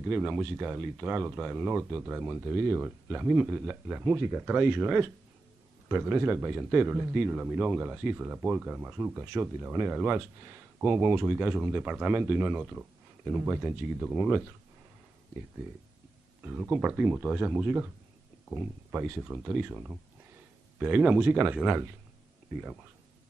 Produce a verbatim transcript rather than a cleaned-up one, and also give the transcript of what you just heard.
Cree una música del litoral, otra del norte, otra de Montevideo. Las mismas, la, las músicas tradicionales pertenecen al país entero, el estilo, la milonga, la cifra, la polca, la mazurca, el xote, la habanera, el vals. ¿Cómo podemos ubicar eso en un departamento y no en otro, en un país tan chiquito como el nuestro? Este, nosotros compartimos todas esas músicas con países fronterizos, ¿no? Pero hay una música nacional, digamos.